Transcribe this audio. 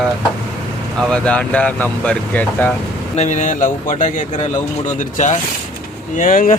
அவ தாண்டா நம்பர் கேட்டா. என்ன வினய், லவ் பாட்டா கேட்குற? லவ் மூட் வந்துருச்சா? ஏங்க?